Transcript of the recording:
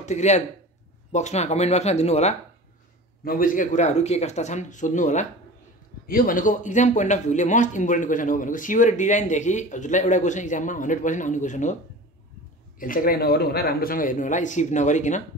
प्रतिक्रिया बक्समा, कमेन्ट बक्समा दिनु होला। नबुझेका कुराहरू के कस्ता छन् सोध्नु होला। यो भनेको exam point of भ्यूले most important question हो। भनेको सिवर डिजाइनदेखि हजुरलाई एउटा क्वेसन इक्जाममा 100% आउने क्वेसन हो। हेलचेक्राइ नगर्नु होला, राम्रोसँग हेर्नु होला, स्किप नगरिकन।